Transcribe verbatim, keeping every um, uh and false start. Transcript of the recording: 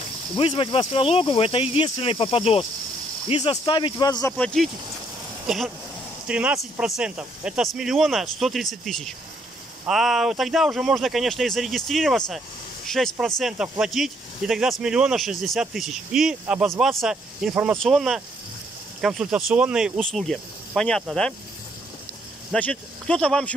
Вызвать вас в налоговую, это единственный попадос, и заставить вас заплатить тринадцать процентов. Это с миллиона сто тридцать тысяч. А тогда уже можно, конечно, и зарегистрироваться, шесть процентов платить, и тогда с миллиона шестьдесят тысяч. И обозваться информационно-консультационные услуги. Понятно, да? Значит, кто-то вам